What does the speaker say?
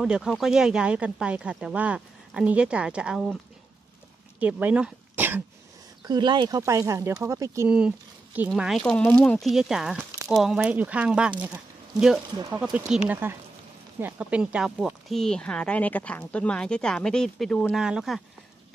เดี๋ยวเขาก็แยกย้ายกันไปค่ะ แต่ว่าอันนี้ยายจ๋าจะเอา เก็บไว้เนาะ คือไล่เขาไปค่ะ เดี๋ยวเขาก็ไปกินกิ่งไม้กองมะม่วงที่ยายจ๋ากองไว้อยู่ข้างบ้านเนี่ยค่ะ เยอะเดี๋ยวเขาก็ไปกินนะคะ เนี่ยก็เป็นจาวปลวกที่หาได้ในกระถางต้นไม้ยายจ๋าไม่ได้ไปดูนานแล้วค่ะ